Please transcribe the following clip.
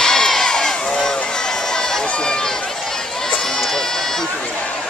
What's your name? But appreciate it.